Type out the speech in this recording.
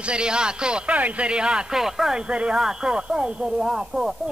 City hardcore, burn city hardcore, burn city hardcore, burn city hardcore.